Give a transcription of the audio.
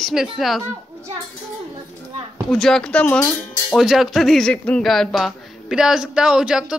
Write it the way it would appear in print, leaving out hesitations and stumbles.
Pişmesi lazım. Ocakta olması lazım. Ocakta mı? Ocakta diyecektin galiba. Birazcık daha ocakta.